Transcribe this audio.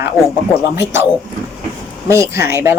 โอ่งปรากฏว่าไม่ตก เมฆหายไป